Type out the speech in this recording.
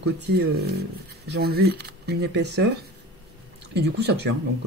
Côté, j'ai enlevé une épaisseur. Et du coup, ça tient. Donc,